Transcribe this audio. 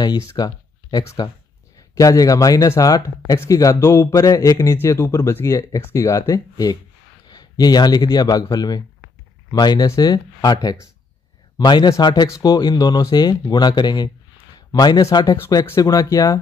इसका x का क्या आ जाएगा -8, x की घात 2 ऊपर है, 1 नीचे है तो ऊपर बच गई x की घात 1। ये यहां लिख दिया भागफल में -8x। -8x को इन दोनों से गुणा करेंगे। -8x को x से गुणा किया।